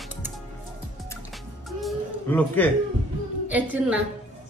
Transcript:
लु के? एकछिन न।